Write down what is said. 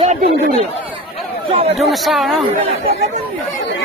Dung sa no.